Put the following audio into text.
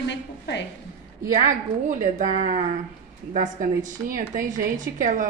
Por perto. E a agulha das canetinhas, tem gente que ela